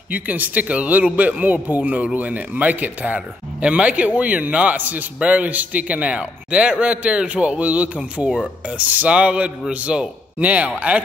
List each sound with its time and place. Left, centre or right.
0.1 s a man's voice: right